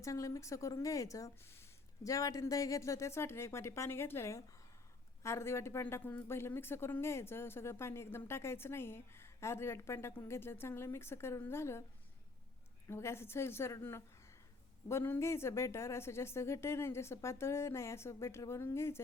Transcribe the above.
चांगलं मिक्स करून घ्यायचं. ज्या वाटीने दही घेतलं त्याच वाटीने एक वाटी पाणी घेतलेलं आहे. अर्धी वाटी पाणी टाकून पहिलं मिक्स करून घ्यायचं. सगळं पाणी एकदम टाकायचं नाही आहे. अर्धी वाटी पाणी टाकून घेतलं, चांगलं मिक्स करून झालं. मग असं सैलसर बनवून घ्यायचं बेटर. असं जास्त घट्ट नाही, जास्त पातळ नाही, असं बेटर बनवून घ्यायचं.